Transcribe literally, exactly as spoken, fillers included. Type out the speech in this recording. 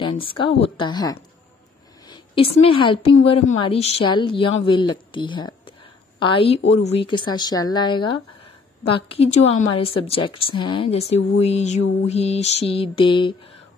Tense का होता है। इसमें हेल्पिंग वर्ब हमारी शैल या विल लगती है। आई और वी के साथ शैल आएगा। बाकी जो हमारे सब्जेक्ट्स हैं जैसे we, you, he, she, they।